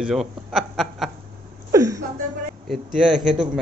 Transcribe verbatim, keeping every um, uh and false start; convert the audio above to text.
যাব। এতিয়া এখেতক।